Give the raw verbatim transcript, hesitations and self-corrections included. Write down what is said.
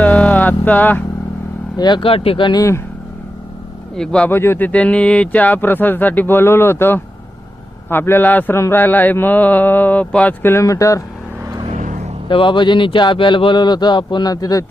आता एका ठिकाणी एक बाबाजी होते, त्यांनी चहा प्रसादासाठी बोलवलं होतं आपल्याला. आश्रम राहिला आहे मग पाच किलोमीटर. त्या बाबाजींनी चहा प्यायला बोलवलं होतं. आपण तिथं.